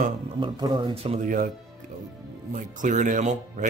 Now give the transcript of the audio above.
I'm going to put on some of the my clear enamel, right?